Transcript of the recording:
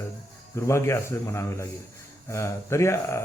दुर्भाग्य असं म्हणावे लागेल. तरी.